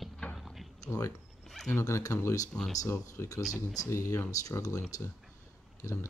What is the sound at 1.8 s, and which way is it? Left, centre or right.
Speech, left.